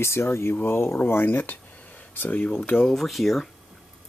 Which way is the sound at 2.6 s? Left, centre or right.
Left.